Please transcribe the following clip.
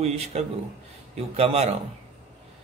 Isca Grow e o camarão.